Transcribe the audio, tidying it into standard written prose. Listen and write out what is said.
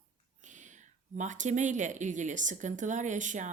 Mahkeme ile ilgili sıkıntılar yaşayan.